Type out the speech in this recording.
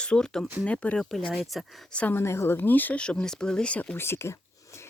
Сортом не переопиляється. Саме найголовніше, щоб не сплелися усіки.